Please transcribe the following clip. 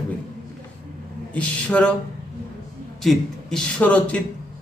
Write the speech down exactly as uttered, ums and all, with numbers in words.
ঈশ্বর চিত, ঈশ্বরচিত।